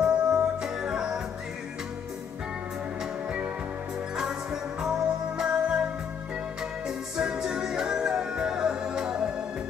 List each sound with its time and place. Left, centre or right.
0.0 s music: centre
3.3 s music: centre
7.2 s music: centre